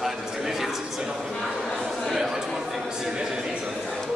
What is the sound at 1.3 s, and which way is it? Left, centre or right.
Speech, centre.